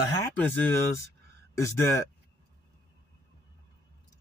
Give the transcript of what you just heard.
Happens is that.